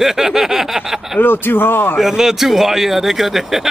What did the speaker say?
A little too hard. Yeah, a little too hard. Yeah, they could.